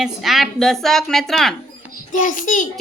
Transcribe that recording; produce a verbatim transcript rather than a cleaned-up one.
આઠ દશક ને ત્રણ. ત્યાસી.